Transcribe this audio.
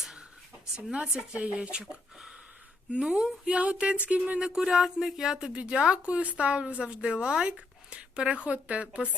17 яєчок. Ну, яготинський мене курятник, я тобі дякую, ставлю завжди лайк. Переходьте по